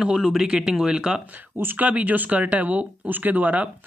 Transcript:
हो lubricating oil का, उसका भी जो स्कर्ट है वो उसके द्वारा।